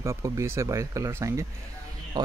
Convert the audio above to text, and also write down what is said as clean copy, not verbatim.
आपको 20 से 22 कलर्स आएंगे। और।